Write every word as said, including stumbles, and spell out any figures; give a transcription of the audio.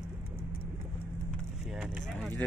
Yani. Gidelim.